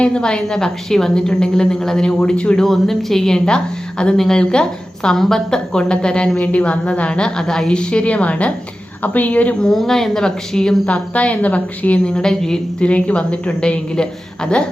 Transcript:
എന്ന് പറയുന്ന പക്ഷി വന്നിട്ടുണ്ടെങ്കിൽ നിങ്ങളതിനെ ഓടിച്ചു വിടുകയോ ഒന്നും ചെയ്യേണ്ട. അത് നിങ്ങൾക്ക് സമ്പത്ത് കൊണ്ടുതരാൻ വേണ്ടി വന്നതാണ്. അത് ഐശ്വര്യമാണ്. അപ്പോൾ ഈ ഒരു മൂങ്ങ എന്ന പക്ഷിയും തത്ത എന്ന പക്ഷിയും നിങ്ങളുടെ ജീവിതത്തിലേക്ക് വന്നിട്ടുണ്ടെങ്കിൽ അത്